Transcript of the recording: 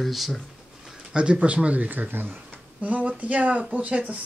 А ты посмотри, как она. Ну вот я, получается,